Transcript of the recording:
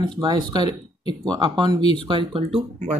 Y square upon V square equal to 1।